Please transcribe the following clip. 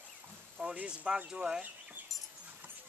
और इस बार जो है।